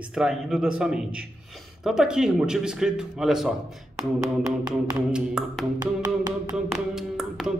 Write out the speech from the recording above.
Extraindo da sua mente. Então tá aqui, motivo escrito, olha só.